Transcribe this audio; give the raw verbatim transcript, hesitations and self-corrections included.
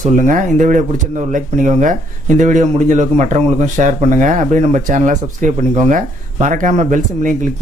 சொல்லுங்கள். இந்த வீடியோ பிடிச்சிருந்தா ஒரு லைக் பண்ணிக்கோங்க. இந்த வீடியோ முடிஞ்ச அளவுக்கு மற்றவங்களுக்கும் ஷேர் பண்ணுங்கள். அப்படியே நம்ம சேனலை சப்ஸ்கிரைப் பண்ணிக்கோங்க. மறக்காமல் பெல் சிம்லையும் கிளிக்.